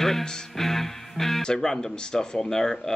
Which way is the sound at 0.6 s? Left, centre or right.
Centre.